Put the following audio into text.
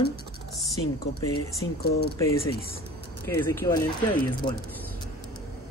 5 P6, que es equivalente a 10 voltios.